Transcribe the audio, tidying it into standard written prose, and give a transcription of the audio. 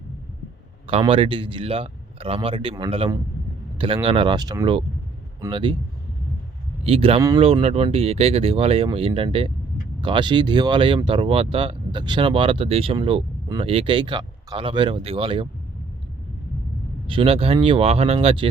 కామారెడ్డి జిల్లా రామారెడ్డి మండలం, తెలంగాణ రాష్ట్రంలో ఉన్నది. ఈ గ్రామంలో ఉన్నటువంటి ఏకైక దేవాలయం ఏంటంటే కాశీ దేవాలయం తర్వాత దక్షిణ భారతదేశంలో ఉన్న ఏకైక కాలభైరవ దేవాలయం. శునకాన్ని వాహనంగా.